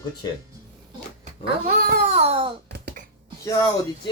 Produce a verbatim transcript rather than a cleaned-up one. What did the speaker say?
그치? 어? 어머. 시아 어딨지?